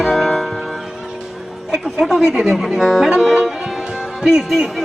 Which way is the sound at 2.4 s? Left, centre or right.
Centre.